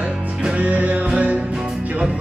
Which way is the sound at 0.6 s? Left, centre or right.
Right.